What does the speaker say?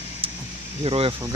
Героев.